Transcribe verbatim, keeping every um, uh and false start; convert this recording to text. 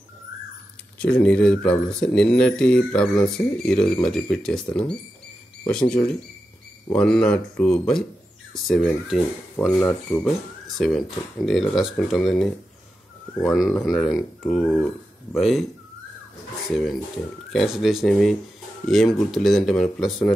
చూడండి ఈరోజు ప్రాబ్లమ్స్, నిన్నటి ప్రాబ్లమ్స్ ఈరోజు మరి రిపీట్ చేస్తాను. క్వశ్చన్ చూడండి, one nought two by seventeen, one nought two by seventeen అంటే ఇలా రాసుకుంటాం దాన్ని one hundred and two by seventeen. Cancellation ఏమి ఏం గుర్తులేదంటే మనకి ప్లస్ ఉన్న.